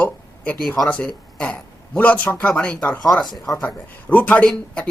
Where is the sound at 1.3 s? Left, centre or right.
Centre.